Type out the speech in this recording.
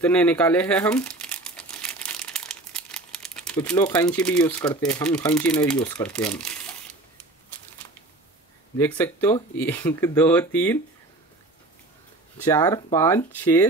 इतने निकाले हैं हम। कुछ लोग कैंची भी यूज़ करते हैं, हम कैंची नहीं यूज़ करते। हम देख सकते हो 1 2 3 4 5 6।